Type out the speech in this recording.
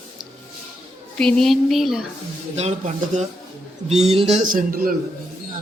Pinion wheel. ഇതാണ് പണ്ടത്തെ വീലിന്റെ സെൻറ്ററിലുള്ള.